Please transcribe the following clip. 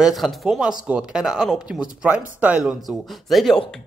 Oder Transformers God, keine Ahnung, Optimus Prime Style und so. Sei dir auch.